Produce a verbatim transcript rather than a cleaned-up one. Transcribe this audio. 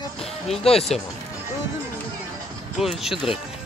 Îți dai seama. Păi, ce dracu.